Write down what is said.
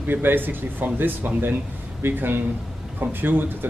We basically, from this one, then we can compute the